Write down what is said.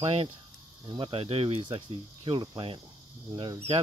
Plant, and what they do is actually kill the plant. And they're